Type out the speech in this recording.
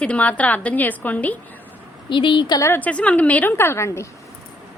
ఇది మాత్రం అర్థం చేసుకోండి. ఇది ఈ కలర్ వచ్చేసి మనకి మెరూన్ కలర్ అండి.